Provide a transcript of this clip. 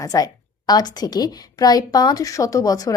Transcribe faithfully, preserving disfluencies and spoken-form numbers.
যায়। আজ থেকে প্রায় পাঁচ শত বছর।